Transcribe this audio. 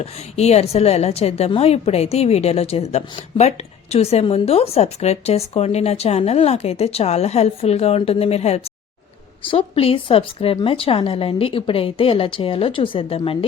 ఈ అరిసెలు ఎలా చేద్దామో ఇప్పుడైతే ఈ వీడియోలో చేద్దాం. బట్ చూసే ముందు సబ్స్క్రైబ్ చేసుకోండి నా ఛానల్, నాకైతే చాలా హెల్ప్ఫుల్గా ఉంటుంది మీరు help. So please subscribe my channel అండి. ఇప్పుడైతే ఎలా చేయాలో చూసేద్దామండి.